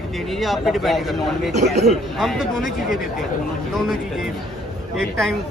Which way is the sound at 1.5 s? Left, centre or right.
Right.